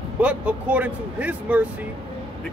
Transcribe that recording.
But according to his mercy,